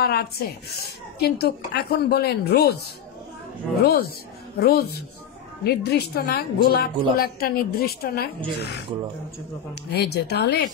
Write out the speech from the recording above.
আছে, কিন্তু এখন বলেন রোজ, রোজ, রোজ নির্দিষ্ট না, গোলাপ ফুল একটা নির্দিষ্ট না, এই যে তাহলে।